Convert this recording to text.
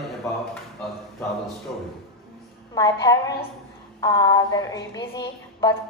About a travel story. My parents are very busy, but